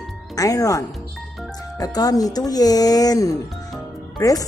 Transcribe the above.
Iron แล้วก็มีตู้เย็น